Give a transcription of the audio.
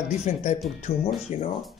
Different type of tumors, you know.